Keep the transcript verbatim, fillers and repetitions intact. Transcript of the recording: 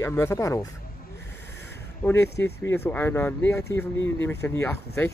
Am Moerser Bahnhof. Und jetzt geht's wieder zu einer negativen Linie, nämlich der Linie achtundsechzig.